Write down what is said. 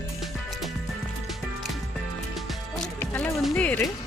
ಅಲ್ಲ, ಒಂದೇ ಇರು.